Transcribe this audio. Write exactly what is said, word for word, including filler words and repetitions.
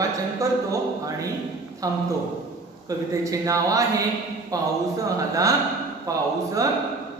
वाचन करतो आणि थांबतो. कवितेचे नाव आहे पाऊस आला पाऊस.